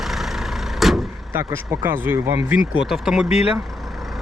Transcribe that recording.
Також показую вам VIN-код автомобіля.